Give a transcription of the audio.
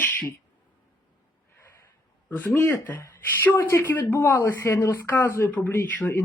Розумієте? Що тільки відбувалося, я не розказую публічно і